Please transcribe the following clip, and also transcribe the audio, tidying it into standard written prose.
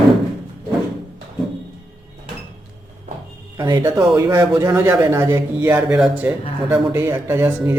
কারণ এটা তো ওইভাবে বোঝানো যাবে না যে কি এয়ার বেরোচ্ছে, মোটামুটি একটা জাস্ট নিজে।